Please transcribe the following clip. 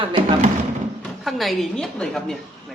ากนะครับ ข้างในนี่เงียบเลยครับเนี่ย